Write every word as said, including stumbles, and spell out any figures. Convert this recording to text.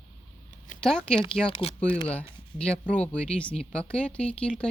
Так як я купила для проби різні пакети і кілька.